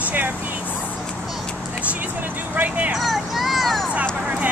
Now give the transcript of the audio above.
Share a piece that she's going to do right now. Off the top of her head.